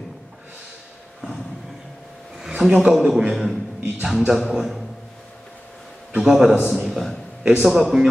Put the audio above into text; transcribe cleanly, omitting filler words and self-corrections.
성경 가운데 보면은 이 장자권 누가 받았습니까? 에서가 분명.